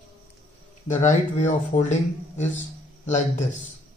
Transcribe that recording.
The right way of holding is like this.